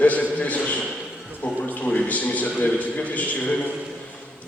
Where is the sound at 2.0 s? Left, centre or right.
Left.